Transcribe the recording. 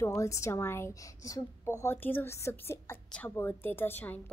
Dolls जमाए, जिसमें बहुत ही तो सबसे अच्छा बर्थडे था शाइन।